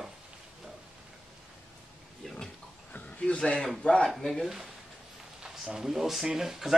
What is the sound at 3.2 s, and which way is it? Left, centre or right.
Speech, left.